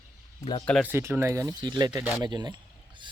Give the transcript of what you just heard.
Black colour సీట్లు ఉన్నాయి కానీ సీట్లు అయితే డ్యామేజ్ ఉన్నాయి.